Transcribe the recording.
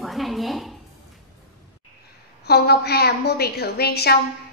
Mỗi ngày nhé. Hồ Ngọc Hà mua biệt thự ven sông.